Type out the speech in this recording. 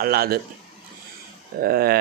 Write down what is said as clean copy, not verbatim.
அல்லாது.